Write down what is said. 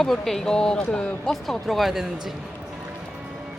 볼게. 이거 그 버스 타고 들어가야 되는지.